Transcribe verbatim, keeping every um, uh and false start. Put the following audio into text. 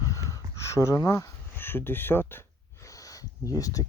Ширина шістдесят. Є.